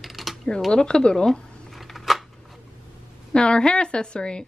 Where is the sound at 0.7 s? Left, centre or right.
Centre.